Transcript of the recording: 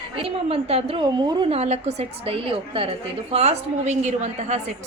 Minimum ಅಂತ ಅಂದರೂ ಮೂರು ನಾಲ್ಕು ಸೆಟ್ಸ್ ಡೈಲಿ ಹೋಗ್ತಾ ಇರುತ್ತೆ. ಇದು ಫಾಸ್ಟ್ ಮೂವಿಂಗ್ ಇರುವಂತಹ ಸೆಟ್ಸ್.